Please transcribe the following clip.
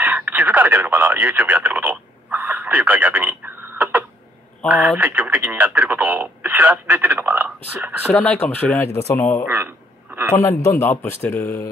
気づかれてるのかな ?YouTube やってること。っていうか逆に。積極的にやってることを知られてるのかな？知らないかもしれないけど、こんなにどんどんアップしてる。